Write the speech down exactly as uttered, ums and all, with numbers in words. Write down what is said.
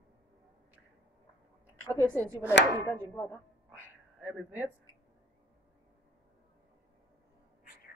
Okay, since you would like to eat and drink water. I business.